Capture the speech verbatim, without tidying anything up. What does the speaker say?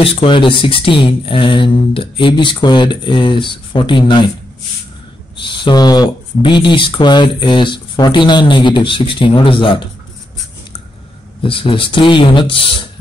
Squared is sixteen and A B squared is forty-nine. So B D squared is forty-nine negative sixteen. What is that? This is three units.